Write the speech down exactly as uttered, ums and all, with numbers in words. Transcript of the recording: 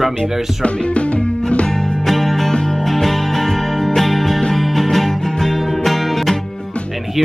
Strummy, very strummy. And here.